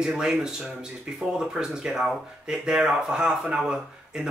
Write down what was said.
In layman's terms is before the prisoners get out, they're out for half an hour in the